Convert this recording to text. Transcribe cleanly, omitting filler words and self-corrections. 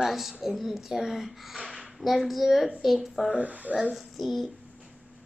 Brush into her. Never paint for wealthy.